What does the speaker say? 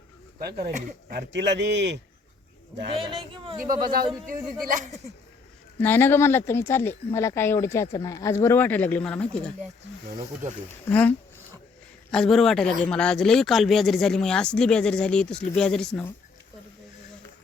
काय करायली? अरे तिला दे. दे बाबा, जाऊ दे, पिऊ दे तिला. नाही ना ग म्हणला तर मी चालले, मला काय एवढं चहाचं नाही. आज बरं वाटायला लागले मला, माहिती का? नको जातो. हां, आज बरं वाटायला लागले मला. आज लई काल बेजारी झाली, मग असली बेजारी झाली तसली बेजारीच नव.